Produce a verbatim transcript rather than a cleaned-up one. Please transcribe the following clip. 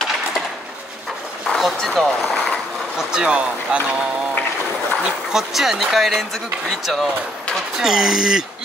こっちとこっちをあのー、こっちはにかい連続グリッチョの、こっちは。えー。